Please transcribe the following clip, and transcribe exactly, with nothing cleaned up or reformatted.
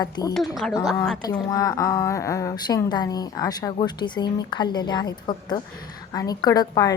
कुठून काढू गं आता? किंवा शेंगदाणे अशा गोष्टीचंही मी खाल्लेल्या आहेत फक्त आणि कडक पाळ.